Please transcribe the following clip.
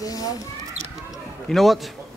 You know what?